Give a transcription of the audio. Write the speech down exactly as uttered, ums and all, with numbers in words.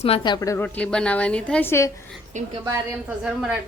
માથે આપણે રોટલી બનાવવાની થાય છે, કેમ કે બહાર એમ તો ઝરમરાટ.